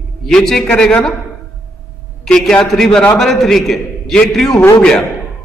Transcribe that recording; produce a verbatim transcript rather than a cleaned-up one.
ये चेक करेगा ना कि क्या थ्री बराबर है थ्री के, ये ट्रू हो गया।